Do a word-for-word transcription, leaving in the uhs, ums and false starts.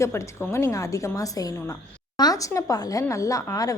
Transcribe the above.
அதிகப்படுத்திக்கோங்க நீங்கள் அதிகமாக செய்யணுன்னா. காய்ச்சின பாலை நல்லா ஆற.